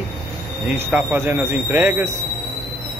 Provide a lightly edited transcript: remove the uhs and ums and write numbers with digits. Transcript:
A gente está fazendo as entregas.